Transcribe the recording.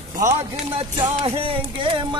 भागना चाहेंगे।